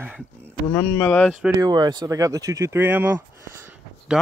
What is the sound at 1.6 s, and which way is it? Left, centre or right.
Speech, right.